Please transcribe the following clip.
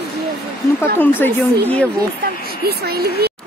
Ну, потом зайдем в Еву. Там есть мои любимые.